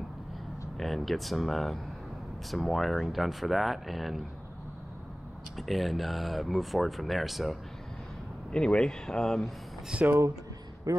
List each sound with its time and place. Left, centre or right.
0.7 s speech: centre
5.6 s speech: centre
8.5 s speech: centre
9.9 s speech: centre
10.9 s a man's voice: right